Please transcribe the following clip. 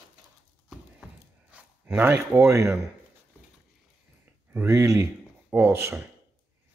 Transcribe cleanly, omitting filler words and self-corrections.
Nike Orion. Really awesome.